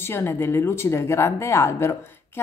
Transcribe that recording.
Delle luci del grande albero che